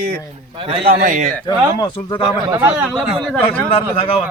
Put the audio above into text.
काम आहे. महसूलचं काम आहे, तहसीलदारला सांगावं.